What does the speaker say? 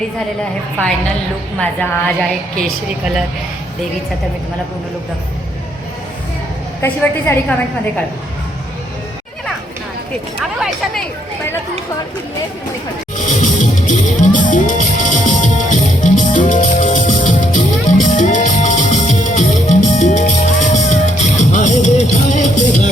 झालेला आहे final look माझा. आज आहे केशरी कलर देवीचा. तर मी तुम्हाला पूर्ण लुक दाखवते. कशी वाटते साडी कमेंटमध्ये कळवा. अरे वैसा नहीं, पहला तू कर, फिर मैं, फिर मैं कर.